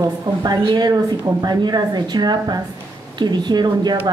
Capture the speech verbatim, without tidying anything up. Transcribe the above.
Los compañeros y compañeras de Chiapas que dijeron ya.